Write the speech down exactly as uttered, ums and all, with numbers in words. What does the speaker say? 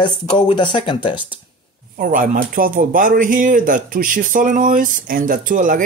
Let's go with the second test. Alright, my twelve volt battery here, the two shift solenoids, and the two alligators.